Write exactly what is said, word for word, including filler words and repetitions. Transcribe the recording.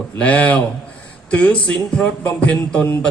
แล้ว ถือศีลพรตบำเพ็ญตน